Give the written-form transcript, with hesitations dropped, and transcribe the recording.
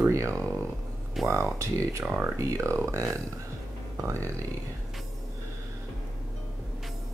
Wow, Threonine.